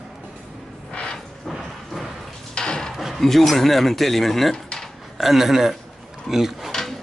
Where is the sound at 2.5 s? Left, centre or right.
Left.